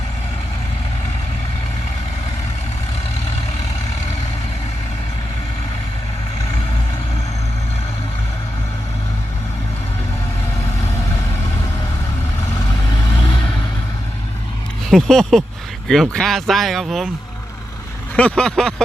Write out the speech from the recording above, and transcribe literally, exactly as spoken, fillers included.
โอ้โหเกือบฆ่าไส้ครับผม